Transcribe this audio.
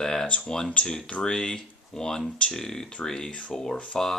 That's 1, 2, 3, 1, 2, 3, 4, 5.